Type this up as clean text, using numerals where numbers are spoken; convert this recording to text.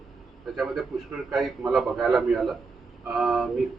त्याच्यामध्ये पुष्कळ काही मला बघायला मिळालं. मी.